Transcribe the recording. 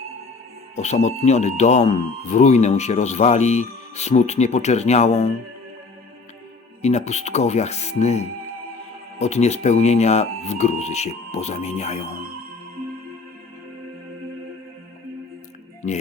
Osamotniony dom w ruinę się rozwali, smutnie poczerniałą, i na pustkowiach sny od niespełnienia w gruzy się pozamieniają. Nie.